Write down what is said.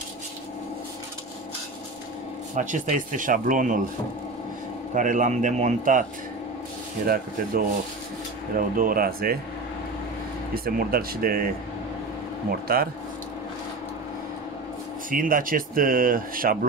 Acesta este șablonul care l-am demontat. Era câte două, erau două raze. Este murdar și de mortar. Fiind acest șablon